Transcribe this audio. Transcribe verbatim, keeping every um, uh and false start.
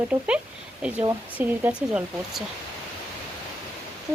টোপে এই যে সিঁড়ির কাছে জল পড়ছে।